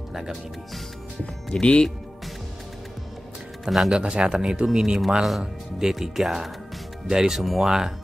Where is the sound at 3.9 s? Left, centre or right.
Centre.